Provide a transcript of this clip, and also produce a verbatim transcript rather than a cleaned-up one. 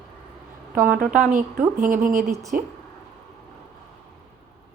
টমেটোটা আমি একটু ভেঙে ভেঙে দিচ্ছি।